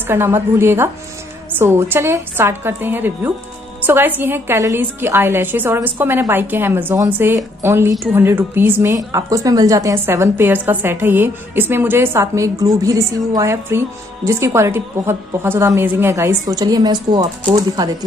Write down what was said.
करना मत भूलिएगा। सो चलिए स्टार्ट करते हैं review. So guys, ये है कैलरीज की आई लैशेस और अब इसको मैंने बाई किया है अमेज़न से ओनली 200 रुपीज में। आपको इसमें मिल जाते हैं 7 पेयर्स का सेट है ये। इसमें मुझे साथ में एक ग्लू भी रिसीव हुआ है फ्री, जिसकी क्वालिटी बहुत बहुत ज्यादा अमेजिंग है गाइस। तो चलिए मैं इसको आपको दिखा देती हूँ।